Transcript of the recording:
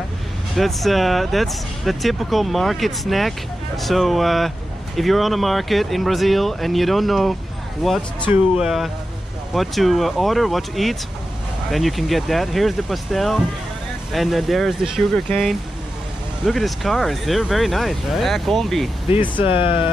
That's the typical market snack. So if you're on a market in Brazil and you don't know what to order, what to eat, then you can get that. Here's the pastel, and there's the sugar cane. Look at these cars; they're very nice, right? É, Kombi. These.